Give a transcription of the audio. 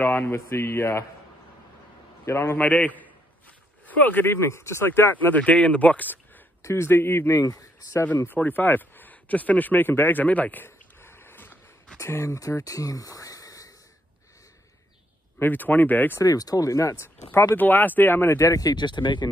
On with my day. Well, good evening. Just like that, another day in the books. Tuesday evening, 7:45. Just finished making bags. I made like 10, 13, maybe 20 bags today. It was totally nuts. Probably the last day I'm going to dedicate just to making